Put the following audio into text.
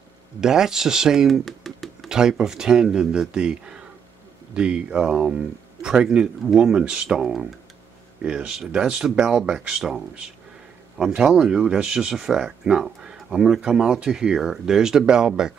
That's the same type of tendon that the pregnant woman stone is. That's the Baalbek stones. I'm telling you, that's just a fact. Now, I'm going to come out to here. There's the Baalbek.